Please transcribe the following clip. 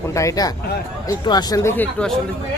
কোনটা এটা? একটু আসেন দেখি, একটু আসেন দেখি।